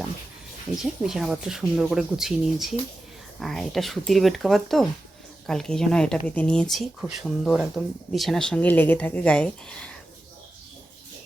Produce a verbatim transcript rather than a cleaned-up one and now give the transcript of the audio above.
এই যে বিছানাপত্র সুন্দর করে গুছিয়ে নিয়েছি। আর এটা সুতির বেড কভার তো, কালকে এই জন্য এটা পেতে নিয়েছি। খুব সুন্দর একদম বিছানার সঙ্গে লেগে থাকে গায়ে।